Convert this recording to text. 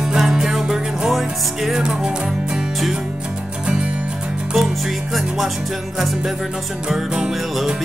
Line, Carroll, Bergen, Hoyt, Skimmerhorn, 2. Fulton Street, Clinton, Washington, Classon, Bedford, Nostrand, Myrtle, Willoughby.